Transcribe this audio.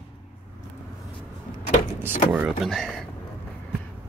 Get this door open.